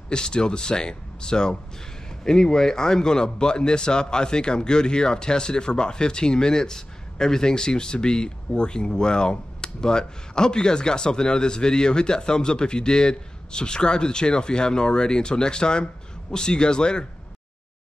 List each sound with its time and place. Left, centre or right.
0.1 s speech: left